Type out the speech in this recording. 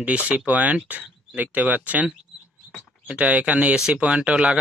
DC point দেখতে পাচ্ছেন, এটা এখানে এসি পয়েন্টও লাগা।